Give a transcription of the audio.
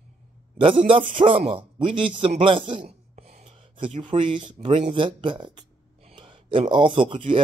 That's enough trauma. We need some blessing. Could you please bring that back? And also, could you